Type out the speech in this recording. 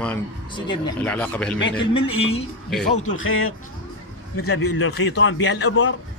كمان العلاقة بهالمهنه. بيت الملقي بفوتوا الخيط مثل بيقول له الخيطان بهالابر.